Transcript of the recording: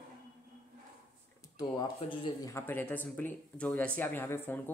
तो आपका जो यहाँ पे रहता है सिंपली, जो जैसे आप यहाँ पे फ़ोन को।